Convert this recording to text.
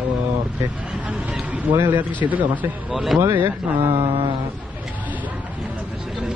Oke. Boleh lihat ke situ gak, Mas? Boleh. Boleh ya.